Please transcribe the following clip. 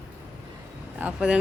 അപ്പോൾ.